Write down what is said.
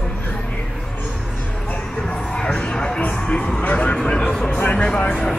Prime rib.